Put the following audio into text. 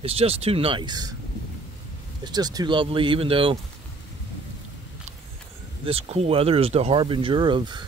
It's just too nice. It's just too lovely, even though this cool weather is the harbinger of